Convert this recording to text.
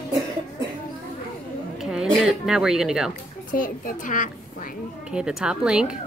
Okay, and then now where are you going to go? To the top one. Okay, the top link.